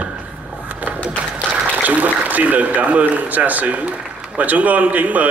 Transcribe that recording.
Chúng con xin được cảm ơn cha xứ và chúng con kính mời.